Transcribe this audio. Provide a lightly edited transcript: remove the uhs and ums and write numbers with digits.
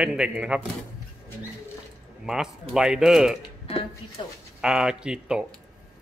ล่นเด็กนะครับ มาสไรเดอร์ อากิโตะ อากิโตะ。